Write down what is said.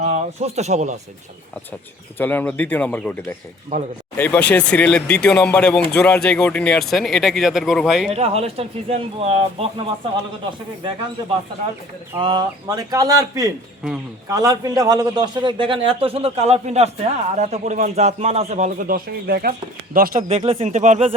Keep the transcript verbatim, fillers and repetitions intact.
সুস্থ সবল আছে ইনশাল্লাহ। আচ্ছা আচ্ছা, তো চলেন আমরা দ্বিতীয় নম্বর গরুটি দেখাই। ভালো করে। এই পাশে সিরিয়ালের দ্বিতীয় নম্বর এবং জোড়ার যে গরুটি নিয়ে আসছেন, এটা কি জাতের গরু ভাই? এটা হলস্টাইন ফ্রিজিয়ান বকনা বাচ্চা। ভালো করে দর্শকের দেখান যে বাচ্চাটার আহ, মানে colour print, colour প্রিন্টটা ভালো করে দর্শকের দেখান, এত সুন্দর কালার প্রিন্ট আসছে, হ্যাঁ, আর এত পরিমাণ জাতমান আছে, ভালো করে দর্শকের দেখান, দর্শক দেখলে চিনতে পারবে যে।